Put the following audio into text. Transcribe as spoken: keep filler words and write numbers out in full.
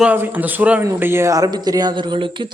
அந்த சூறாவினுடைய அரபி தெரியாதவர்களுக்கு.